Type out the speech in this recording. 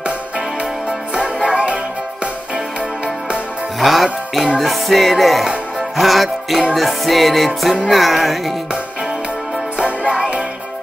Hot in the city, hot in the city tonight.